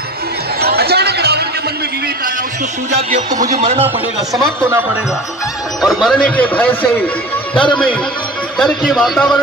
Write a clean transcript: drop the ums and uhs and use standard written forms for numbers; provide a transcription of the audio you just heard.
अचानक रावण के मन में विवेक आया, उसको सूझा कि अब तो मुझे मरना पड़ेगा, समाप्त होना पड़ेगा। और मरने के भय से, डर में, डर के वातावरण।